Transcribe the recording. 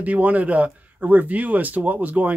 He wanted a review as to what was going